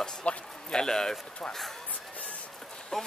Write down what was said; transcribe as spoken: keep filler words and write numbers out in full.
Like, yeah, Hello. A twat.